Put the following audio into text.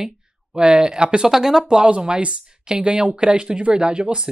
A pessoa tá ganhando aplauso, mas quem ganha o crédito de verdade é você.